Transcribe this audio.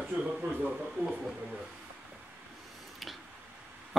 Что за польза от ос, например?